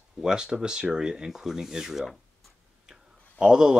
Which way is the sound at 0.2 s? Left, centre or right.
Centre.